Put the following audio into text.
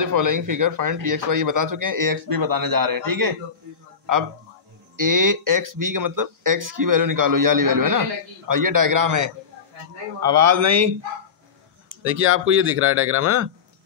Following figure find PXY, ये बता चुके हैं, AXB बताने जा रहे हैं, ठीक है। अब AXB का मतलब x की वैल्यू निकालो, ये वाली वैल्यू है ना, और ये डायग्राम है, आवाज़ नहीं, देखिए आपको ये दिख रहा है डायग्राम है ना।